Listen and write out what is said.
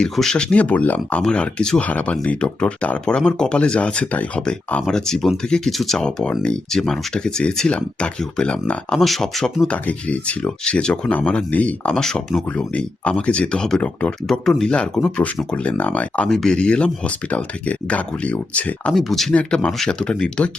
দীর্ঘশ্বাস নিয়ে বললাম, আমার আর কিছু হারাবার নেই ডক্টর। তারপর আমার কপালে যা আছে তাই হবে। আমার আর জীবন থেকে কিছু চাওয়া পাওয়ার নেই। যে মানুষটাকে চেয়েছিলাম তাকেও পেলাম না। আমার সব স্বপ্ন তাকে ঘিরেই ছিল। সে যখন আমার আর নেই, আমার স্বপ্নগুলোও নেই। আমাকে যেতে হবে ডক্টর। ডক্টর নীলা আর কোনো প্রশ্ন করলেন না আমায়। আমি বেরিয়ে এলাম হসপিটাল থেকে। গা গুলিয়ে উঠছে। আমি বুঝি না একটা মানুষ এতটা নির্দয়।